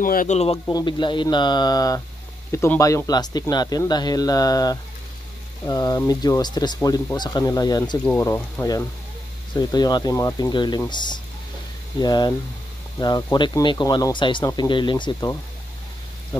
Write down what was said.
Mga idol, huwag pong biglain na itumba yung plastic natin dahil medyo stressful din po sa kanila yan siguro. Ayan. So ito yung ating mga fingerlings. Yan. Correct me kung anong size ng fingerlings ito.